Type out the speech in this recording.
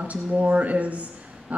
To more is